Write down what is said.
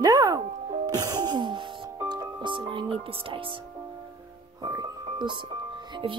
No! Listen, I need this dice. Alright, listen. If